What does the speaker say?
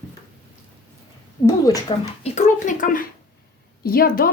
Булочкам і кропникам я дам.